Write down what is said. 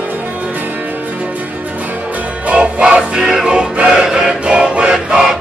ʻO fasilu pē he ngoue.